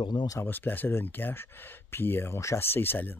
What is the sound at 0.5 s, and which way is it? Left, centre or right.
Speech, left.